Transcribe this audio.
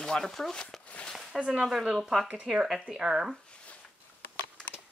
Waterproof. Has another little pocket here at the arm.